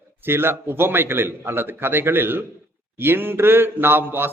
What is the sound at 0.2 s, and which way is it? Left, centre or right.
A man's voice, right.